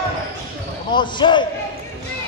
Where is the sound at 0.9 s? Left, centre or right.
Centre.